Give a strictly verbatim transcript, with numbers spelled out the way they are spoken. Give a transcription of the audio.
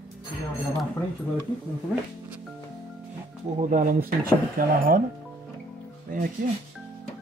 Vou gravar a frente agora aqui, por favor. Vou rodar ela no sentido que ela roda. Vem aqui, ó.